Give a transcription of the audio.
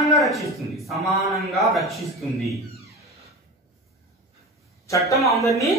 రక్షిస్తుంది, సమానంగా రక్షిస్తుంది. చట్టం అందరినీ.